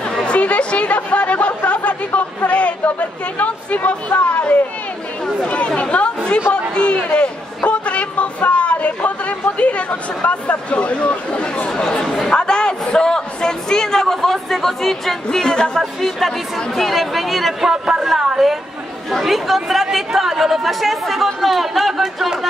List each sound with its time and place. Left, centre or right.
0.2 s chatter: left
5.8 s chatter: left
6.7 s a sound: left; by 15.1 s centre
15.3 s speech: centre
15.8 s speech: centre
17.6 s speech: centre